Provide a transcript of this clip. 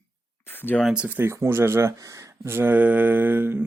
działający w tej chmurze, że